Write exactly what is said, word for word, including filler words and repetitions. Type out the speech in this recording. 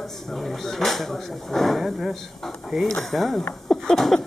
Receipt, that looks like the right address. Paid, done.